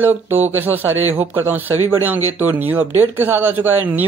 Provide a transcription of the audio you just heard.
लोग तो कैसे हो सारे, होप करता हूँ सभी बढ़िया होंगे। तो न्यू अपडेट के साथ आ चुका है न्यू।